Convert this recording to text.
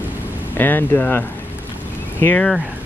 And here